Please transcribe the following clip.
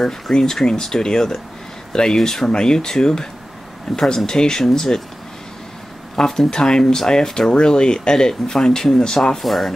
Greenscreen Studio that I use for my YouTube and presentations, it oftentimes I have to really edit and fine-tune the software, and